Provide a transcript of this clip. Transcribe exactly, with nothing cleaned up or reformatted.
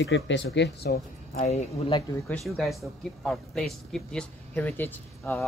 Secret place, okay? So I would like to request you guys to keep our place, keep this heritage uh,